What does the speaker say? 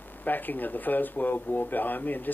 Backing of the First World War behind me and